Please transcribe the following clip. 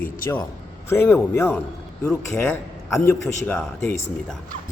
있죠. 프레임에 보면 이렇게 압력 표시가 되어 있습니다.